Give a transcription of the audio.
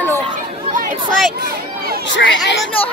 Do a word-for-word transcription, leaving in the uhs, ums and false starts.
It's like, I don't know.